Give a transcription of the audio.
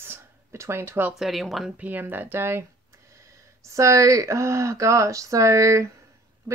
Between 12:30 and 1 p.m. that day. So, oh gosh, so